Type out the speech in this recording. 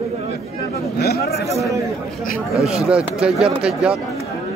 عشنا التاجر نقية.